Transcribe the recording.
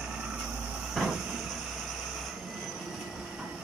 (no speech)